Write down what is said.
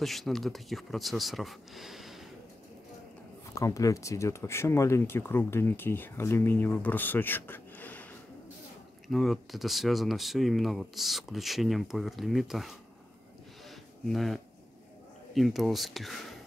Для таких процессоров. В комплекте идет вообще маленький кругленький алюминиевый брусочек. Ну и вот это связано все именно вот с включением поверлимита на интеловских.